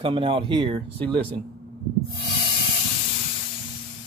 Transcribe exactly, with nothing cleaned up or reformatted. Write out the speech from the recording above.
Coming out here. See, listen.